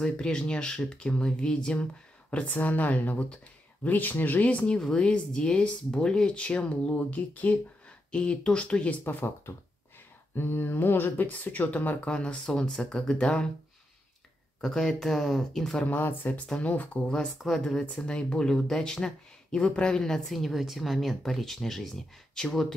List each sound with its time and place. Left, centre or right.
0.0 s speech: centre
2.3 s speech: left
4.7 s speech: centre
8.1 s speech: left
9.0 s a sound: left
10.3 s a sound: left
11.2 s speech: left
12.1 s speech: left
14.6 s speech: centre
15.8 s speech: left
17.7 s a woman's voice: centre